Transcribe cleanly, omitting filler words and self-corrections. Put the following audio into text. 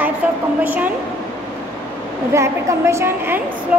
Types of combustion: rapid combustion and slow.